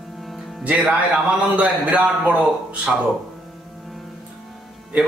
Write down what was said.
যে রায় রামানন্দ এক বিরাট বড় সাধক।